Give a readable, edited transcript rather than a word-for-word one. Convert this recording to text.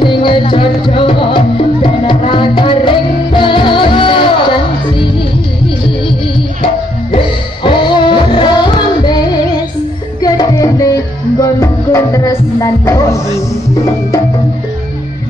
Ning jojo ben ra garing janji. Ora mbes gedene nggonku tresnani.